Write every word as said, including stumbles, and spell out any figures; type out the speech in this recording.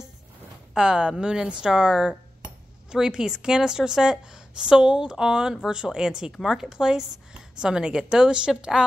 Uh, Moon and Star three-piece canister set sold on Virtual Antique Marketplace. So I'm gonna get those shipped out.